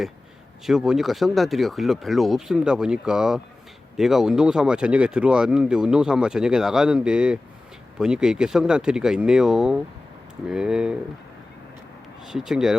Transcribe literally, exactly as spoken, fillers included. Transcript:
지어 보니까 성탄트리가 별로 별로 없습니다. 보니까 내가 운동 삼아 저녁에 들어왔는데, 운동 삼아 저녁에 나가는데 보니까 이렇게 성탄트리가 있네요. 네. 시청자 여러분.